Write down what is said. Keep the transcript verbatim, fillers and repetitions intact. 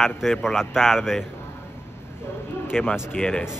Arte por la tarde. ¿Qué más quieres?